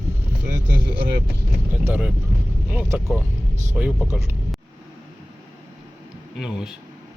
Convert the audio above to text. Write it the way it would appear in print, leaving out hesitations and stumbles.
Это рэп. Это рэп. Ну, тако, свою покажу. Ну ось.